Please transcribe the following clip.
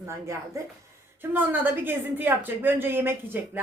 Geldi. Şimdi onunla da bir gezinti yapacak. Bir önce yemek yiyecekler.